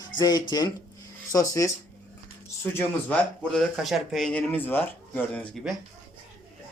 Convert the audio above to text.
Zeytin, sosis, sucuğumuz var. Burada da kaşar peynirimiz var gördüğünüz gibi.